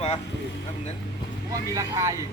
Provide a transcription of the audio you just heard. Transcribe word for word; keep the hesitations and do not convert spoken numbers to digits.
มาครับผมเนี่ย เพราะว่ามีราคาอีก